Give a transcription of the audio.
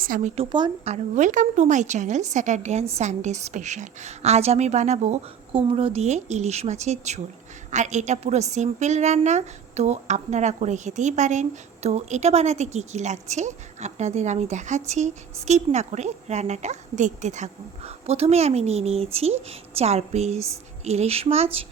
আমি টুপন আর welcome to my channel Saturday and Sunday special. আজ আমি বানাবো কুমড়ো দিয়ে ইলিশ মাছের ঝোল। আর এটা পুরো সিম্পল রান্না, তো আপনারা করে খেতেই পারেন। তো এটা বানাতে কি কি লাগছে আপনাদের আমি দেখাচ্ছি, স্কিপ না করে রান্নাটা দেখতে থাকুন। প্রথমে আমি নিয়ে নিয়েছি 4 পিস ইলিশ মাছ।